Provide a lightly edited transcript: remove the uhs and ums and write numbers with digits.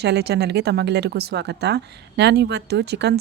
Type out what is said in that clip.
ಶಾಲೆ ಚಾನಲ್ಗೆ ತಮಗೆಲ್ಲರಿಗೂ ಸ್ವಾಗತ. ನಾನಿವತ್ತು ಚಿಕನ್.